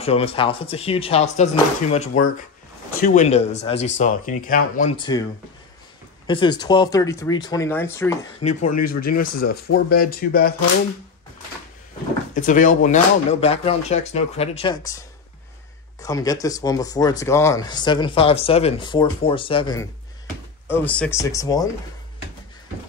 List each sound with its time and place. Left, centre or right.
0.0 s speech: centre
6.2 s speech: centre
8.4 s speech: left
9.1 s speech: left
12.4 s speech: left
16.0 s speech: centre